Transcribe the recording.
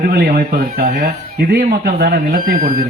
பெருவழி அமைப்பதற்காக இதே மக்கள் தானே நிலத்தையும் கொடுத்திருக்காங்க.